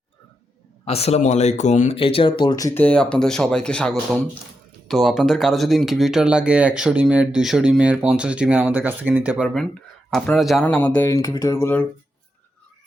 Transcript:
আসসালামু আলাইকুম, এইচআর পোলট্রিতে আপনাদের সবাইকে স্বাগতম। তো আপনাদের কারো যদি ইনকিউবেটর লাগে, 100 ডিমের, 200 ডিমের, 50 ডিমের, আমাদের কাছ থেকে নিতে পারবেন। আপনারা জানেন আমাদের ইনকিউবেটরগুলোর।